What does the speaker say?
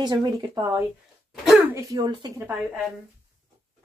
These are a really good buy if you're thinking about.